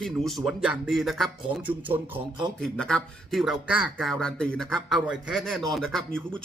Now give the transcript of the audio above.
ขี้หนูสวนอย่างดีนะครับของชุมชนของท้องถิ่นนะครับที่เรากล้าการันตีนะครับอร่อยแท้แน่นอนนะครับมีคุณผู้